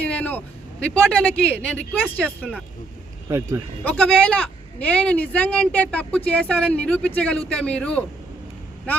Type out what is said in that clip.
నేను రిపోర్టర్లకి నేను రిక్వెస్ట్ చేస్తున్నా, ఒకవేళ నేను నిజంగంటే తప్పు చేశానని నిరూపించగలిగితే మీరు నా